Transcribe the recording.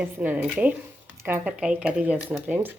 చేస్తున్నానంటే కాకరకాయ కర్రీ చేస్తున్నా ఫ్రెండ్స్.